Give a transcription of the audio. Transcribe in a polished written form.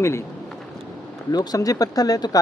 मिली। लोग समझे पत्थर है तो।